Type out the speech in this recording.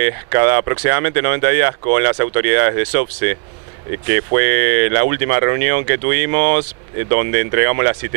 Cada aproximadamente 90 días con las autoridades de SOBSE, que fue la última reunión que tuvimos, donde entregamos la